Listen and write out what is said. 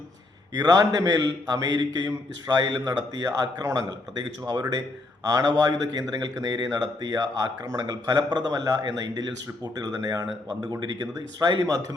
ഇറാന്റെ മേൽ അമേരിക്കയും ഇസ്രായേലും നടത്തിയ ആക്രമണങ്ങൾ, പ്രത്യേകിച്ചും അവരുടെ ആണവായുധ കേന്ദ്രങ്ങൾക്ക് നേരെ നടത്തിയ ആക്രമണങ്ങൾ ഫലപ്രദമല്ല എന്ന ഇന്റലിജൻസ് റിപ്പോർട്ടുകൾ തന്നെയാണ് വന്നുകൊണ്ടിരിക്കുന്നത്. ഇസ്രായേലി മാധ്യമ.